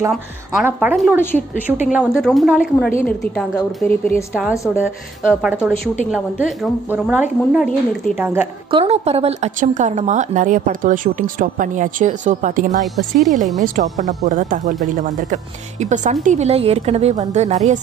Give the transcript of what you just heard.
ஆனால் படங்களோட ஷூட்டிங்லாம் வந்து ரொம்ப நாளைக்கு முன்னாடியே நிறுத்திட்டாங்க. ஒரு பெரிய பெரிய ஸ்டார்ஸோட படத்தோட ஷூட்டிங்லாம் வந்து ரொம்ப ரொம்ப நாளைக்கு முன்னாடியே நிறுத்திட்டாங்க. கொரோனா பரவல் அச்சம் காரணமாக நிறைய படத்தோட ஷூட்டிங் ஸ்டாப் பண்ணியாச்சு. ஸோ பார்த்தீங்கன்னா இப்போ சீரியலையுமே ஸ்டாப் பண்ண போகிறதா தகவல் வெளியில் வந்திருக்கு. இப்போ சன் டிவியில் ஏற்கனவே வந்து நிறைய